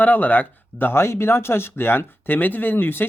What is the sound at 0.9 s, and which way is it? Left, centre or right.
Speech, left.